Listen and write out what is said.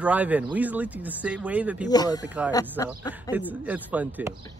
Drive-in. We like to just wave at people at the cars, so it's fun too.